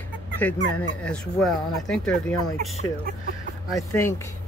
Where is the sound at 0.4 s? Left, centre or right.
Centre.